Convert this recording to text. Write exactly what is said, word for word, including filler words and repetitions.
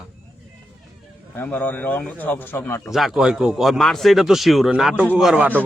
Member সব সব নাটক। যা কয় কোক, ওই মারছে এটা তো শিওর, নাটক হোক আর বাটক।